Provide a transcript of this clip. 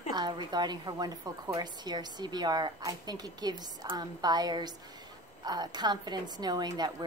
Regarding her wonderful course here, CBR. I think it gives buyers confidence knowing that we're